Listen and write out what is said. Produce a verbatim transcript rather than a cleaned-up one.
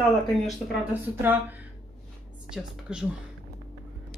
Конечно, правда, с утра. Сейчас покажу.